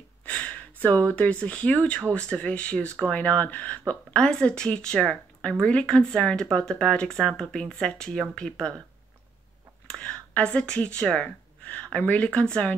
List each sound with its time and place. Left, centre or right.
0.2 s speech: left
4.2 s speech: centre
9.9 s gasp: centre
12.0 s speech: left